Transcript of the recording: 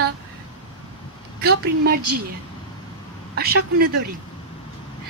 Ca prin magie, așa cum ne dorim.